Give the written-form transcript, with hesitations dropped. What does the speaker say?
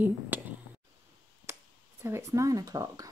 So it's 9 o'clock.